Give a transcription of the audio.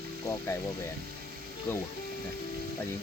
กอไก่วอแหวน เกอนะ ตอนนี้